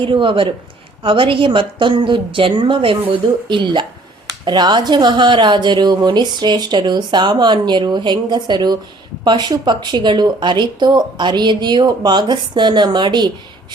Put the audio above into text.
ಇರುವವರು. ಅವರಿಗೆ ಮತ್ತೊಂದು ಜನ್ಮವೆಂಬುದು ಇಲ್ಲ. ರಾಜ ಮಹಾರಾಜರು, ಮುನಿಶ್ರೇಷ್ಠರು, ಸಾಮಾನ್ಯರು, ಹೆಂಗಸರು, ಪಶು ಪಕ್ಷಿಗಳು ಅರಿತೋ ಅರಿಯದೆಯೋ ಮಾಘಸ್ನಾನ ಮಾಡಿ.